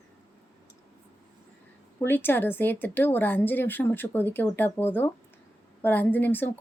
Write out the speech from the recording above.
புளிச்சாறு சேர்த்துட்டு ஒரு 5 நிமிஷம் மட்டும் கொதிக்க விட்டால் போதும். ஒரு 5 நிமிஷம்.